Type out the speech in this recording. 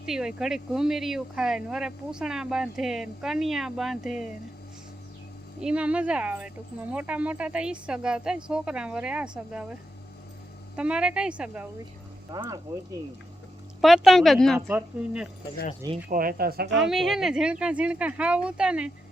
હોય ઘડીક ઘુમેરિયું ખાય ને વરે પૂસણા બાંધે ને કન્યા બાંધે ને. એમાં મજા આવે ટૂંકમાં. મોટા મોટા તો ઈ જ સગાવતા હોય, છોકરા વરે આ સગાવે. તમારે કઈ સગાવવી? હા, કોઈ પતંગ જ નથી. ફરતું ને કદાચ ઝીંકો હે તો સગાવતો. અમે હે ને ઝીણકા ઝીણકા હાવ હતા ને.